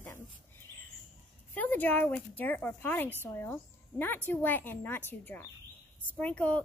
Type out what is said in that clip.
Fill the jar with dirt or potting soil, not too wet and not too dry. Sprinkle